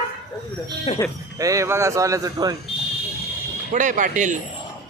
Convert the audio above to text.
ए बघा सोन्याचं टोन. कुठे आहे पाटील?